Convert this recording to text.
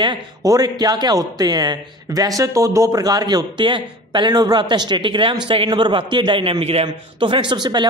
हैं और क्या क्या होते हैं। वैसे तो दो प्रकार के होते हैं, पहले नंबर पर आता है static RAM, second number पर आती है डायनेमिक रैम। तो फ्रेंड्स सबसे पहले।